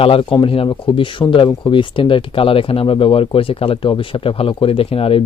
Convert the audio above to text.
Colour combination আমরা খুবই সুন্দর এবং খুবই স্ট্যান্ডার্ড একটি কালার এখানে আমরা ব্যবহার করেছি। কালারটি অবশ্যই আপনারা ভালো করে দেখেন। আর এই